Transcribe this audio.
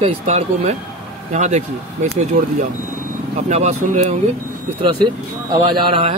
इस तार को मैं यहाँ देखिए मैं इसमें जोड़ दिया हूँ। अपने आवाज़ सुन रहे होंगे, इस तरह से आवाज़ आ रहा है।